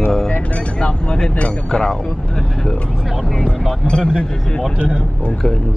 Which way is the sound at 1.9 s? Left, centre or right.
Centre.